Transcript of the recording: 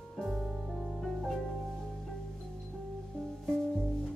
(no speech)